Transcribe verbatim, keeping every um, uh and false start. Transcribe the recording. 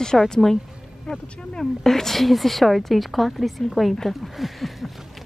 Shorts, mãe. É, tu tinha mesmo. Eu tinha esse short, gente, quatro e cinquenta.